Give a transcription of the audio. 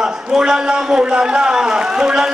Mulala, mulala, mulala.